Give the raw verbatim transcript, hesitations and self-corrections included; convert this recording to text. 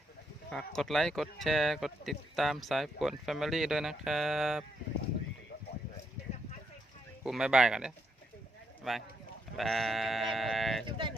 ฝากกดไลค์ กดแชร์ กดติดตามสายป่วนแฟมิลี่ด้วยนะครับ ภูมิบ๊ายบายก่อนเนี่ย บายบาย จุ๊บได้.